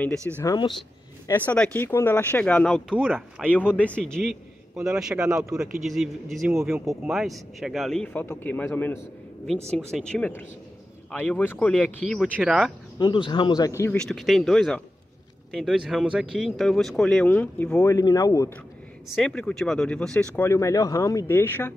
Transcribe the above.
Desses ramos. Essa daqui, quando ela chegar na altura, aí eu vou decidir, quando ela chegar na altura que desenvolver um pouco mais, chegar ali, falta o quê? Mais ou menos 25 centímetros. Aí eu vou escolher aqui, vou tirar um dos ramos aqui, visto que tem dois, ó. Tem dois ramos aqui, então eu vou escolher um e vou eliminar o outro. Sempre, cultivadores, você escolhe o melhor ramo e deixa.